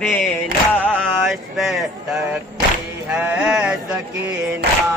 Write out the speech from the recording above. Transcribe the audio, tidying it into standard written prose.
लाश पे तकती है सकीना।